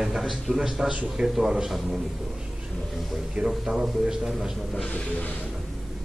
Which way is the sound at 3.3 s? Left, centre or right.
Centre.